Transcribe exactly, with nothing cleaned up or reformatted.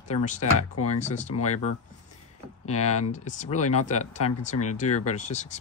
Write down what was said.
thermostat, cooling system labor. And it's really not that time consuming to do, but it's just expensive.